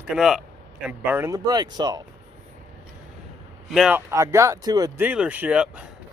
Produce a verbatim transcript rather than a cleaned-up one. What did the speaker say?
Up and burning the brakes off. Now, I got to a dealership.